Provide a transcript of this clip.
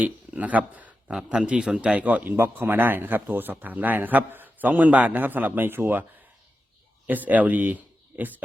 นะครับสำหรับท่านที่สนใจก็ inbox เข้ามาได้นะครับ โทรสอบถามได้นะครับ20,000 บาทนะครับสำหรับไมชัว SLD.